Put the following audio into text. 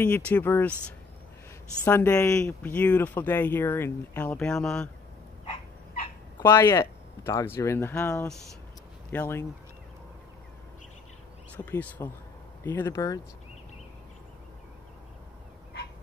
YouTubers. Sunday, beautiful day here in Alabama. Quiet. Dogs are in the house, yelling. So peaceful. Do you hear the birds?